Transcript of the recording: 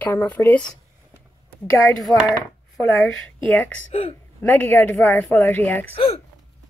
Camera for this. Gardevoir Full Art EX. Mega Gardevoir Full Art EX.